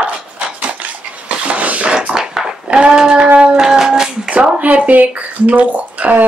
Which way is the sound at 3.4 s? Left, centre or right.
Centre.